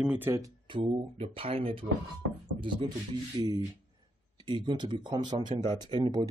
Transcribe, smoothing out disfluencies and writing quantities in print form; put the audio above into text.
Limited to the Pi Network. It is going to be it's going to become something that anybody.